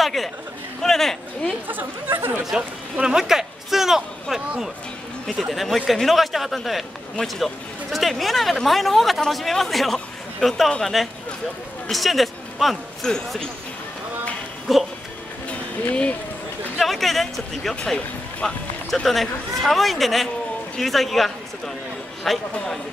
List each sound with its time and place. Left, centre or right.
0.0 s a sound: centre
0.8 s speech: centre
1.7 s speech: right
2.4 s a man's voice: centre
10.4 s speech: centre
10.8 s a man's voice: centre
13.0 s speech: centre
14.7 s a man's voice: centre
15.9 s speech: left
16.7 s a man's voice: centre
17.8 s speech: centre
19.0 s a man's voice: centre